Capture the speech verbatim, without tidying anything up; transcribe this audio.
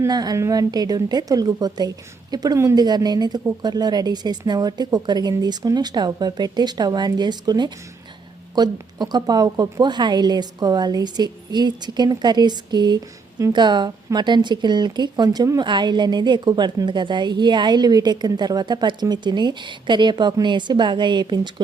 Unwanted ఉంటే తొలగిపోతాయి. ఇప్పుడు ముందుగా నేనైతే కుక్కర్లో రెడీ చేసిన కాబట్టి కుక్కర్ గిన్నె తీసుకుని స్టవ్ పై పెట్టి స్టవ్ ఆన్ చేసుకుని కొద్ది ఒక పావు కప్పు ఆయిల్ వేసుకోవాలి. ఈ చికెన్ కర్రీస్కి ఇంకా మటన్ చికెన్లకి కొంచెం ఆయిల్ అనేది ఎక్కువ పడుతుంది కదా. ఈ ఆయిల్ వీటెక్కిన తర్వాత పచ్చిమిర్చిని కరివేపాకుని వేసి బాగా వేపించుకు.